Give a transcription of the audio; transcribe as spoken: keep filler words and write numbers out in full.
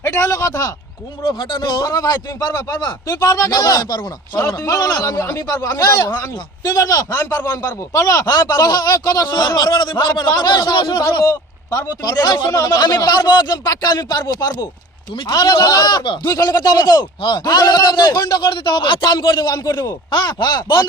এটা হলো কথা। কুমড়ো ফাটানো। তুমি পারবা ভাই, তুমি পারবা, পারবা। তুমি পারবা কেন? না ভাই, আমি পারবো না, পারবো না। তুমি পারবা না, আমি আমি পারবো, আমি এই, পারবো, হ্যাঁ, আমি তুমি পারবা? হ্যাঁ, আমি পারবো, আমি পারবো। পারবা? হ্যাঁ, পারবো। কথা এই, কথা শোনো। হ্যাঁ, পারবা না, তুমি পারবা না, পারবা না। শোনো, শোনো, আমি পারবো, পারবো, তুমি দেখো। পারবো না, শোনো, আমার আমি পারবো, একদম পাক্কা, আমি পারবো, পারবো। আরে তুমি কি কি দাদা, পারবা? দুই খন্ড করতে হবে তো। হ্যাঁ। আরে দুই খন্ড করতে হবে। দাদা, দু খণ্ড করে দিতে হবে। আচ্ছা, আমি করে দেবো, আমি করে দেবো। হ্যাঁ। হ্যাঁ। বন্ধ।